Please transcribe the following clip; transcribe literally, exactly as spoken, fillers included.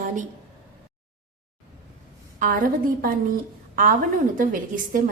ఆరవ దీపాన్ని ఆవ నూనెతో వెలిగిస్తే.